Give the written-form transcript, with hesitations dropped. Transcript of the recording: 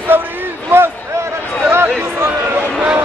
الثوريين في مصر.